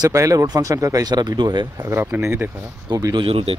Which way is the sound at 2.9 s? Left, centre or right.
Right.